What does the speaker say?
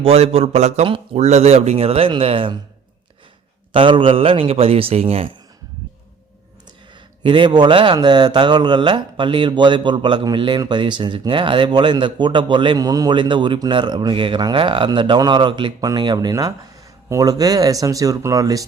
போதைப்பொருள் பழக்கம் உள்ளது அப்படிங்கிறத இந்த தகவல்களில் நீங்கள் பதிவு செய்யுங்க. இதே போல் அந்த தகவல்களில் பள்ளியில் போதைப்பொருள் பழக்கம் இல்லைன்னு பதிவு செஞ்சுக்கோங்க. அதே போல் இந்த கூட்டப்பொருளை முன்மொழிந்த உறுப்பினர் அப்படின்னு கேட்குறாங்க. அந்த டவுன் ஆரோ கிளிக் பண்ணிங்க அப்படின்னா உங்களுக்கு எஸ்எம்சி உறுப்பினர் லிஸ்ட்.